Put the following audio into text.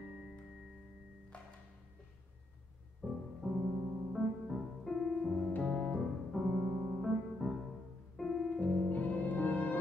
(no speech)